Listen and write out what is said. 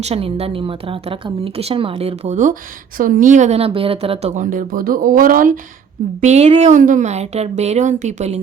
ಇಂದ ನಿಮ್ಮ ಹತ್ರ ಆ ಥರ ಕಮ್ಯುನಿಕೇಷನ್ ಮಾಡಿರ್ಬೋದು. ಸೊ ನೀವು ಅದನ್ನು ಬೇರೆ ಥರ ತೊಗೊಂಡಿರ್ಬೋದು. ಓವರಾಲ್ ಬೇರೆ ಒಂದು ಮ್ಯಾಟರ್, ಬೇರೆ ಒಂದು ಪೀಪಲಿಂದ.